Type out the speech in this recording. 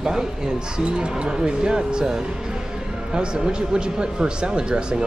Bite and see what we've got. How's it? What'd you put for salad dressing